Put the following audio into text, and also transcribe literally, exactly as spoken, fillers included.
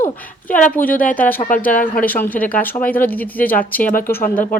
যারা পুজো দেয় তারা সকাল, যারা ঘরে সংসারের কাজ সবাই ধরো দিতে দিতে যাচ্ছে, আবার কেউ সন্ধ্যার পর।